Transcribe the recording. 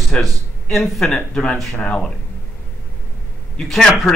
Has infinite dimensionality. You can't predict.